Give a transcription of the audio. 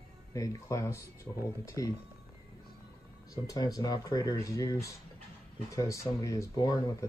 made clasp to hold the teeth. Sometimes an obturator is used because somebody is born with a